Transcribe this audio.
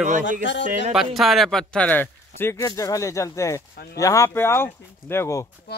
पत्थर है, पत्थर है। सीक्रेट जगह ले चलते हैं, यहाँ पे आओ देखो।